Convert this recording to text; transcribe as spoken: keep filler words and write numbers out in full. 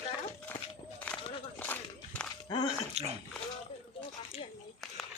দাঁড়াও, আমরা বাকি আর নেই।